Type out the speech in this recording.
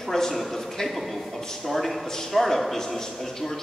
President capable of starting a startup business as George.